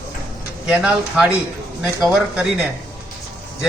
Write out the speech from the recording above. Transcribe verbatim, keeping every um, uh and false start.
Canal ખાડીને cover કરીને. જે.